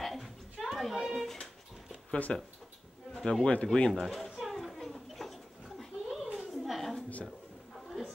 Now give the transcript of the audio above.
Har jag gjort. Får jag se? Jag vågar inte gå in där. Den här. Får se.